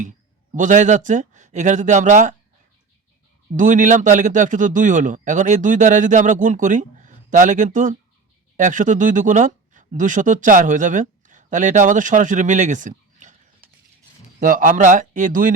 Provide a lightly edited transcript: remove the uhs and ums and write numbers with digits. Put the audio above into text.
বোঝাই যাচ্ছে। এখানে যদি আমরা 2 নিলাম তাহলে কিন্তু 102 হলো। এখন এই 2 দ্বারা যদি আমরা গুণ করি তাহলে কিন্তু 102 দুগুণা 204 হয়ে যাবে। তাহলে এটা আমাদের সরাসরি মিলে গেছে। তো আমরা এই 2।